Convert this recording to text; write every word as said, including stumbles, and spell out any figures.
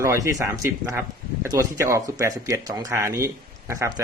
รอที่ สามสิบ นะครับแต่ตัวที่จะออกคือ แปดสิบเจ็ด สองขานี้นะครับ